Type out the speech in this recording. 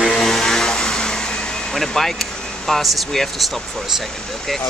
When a bike passes, we have to stop for a second, okay?